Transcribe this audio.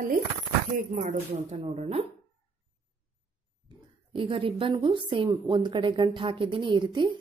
ಅಲ್ಲಿ ಹೇಗೆ ಮಾಡೋದು ಅಂತ ನೋಡೋಣ. ಈಗ ರಿಬ್ಬನ್ಗೂ ಸೇಮ್ ಒಂದು ಕಡೆ ಗಂಟು ಹಾಕಿದ್ದೀನಿ ಈ ರೀತಿ.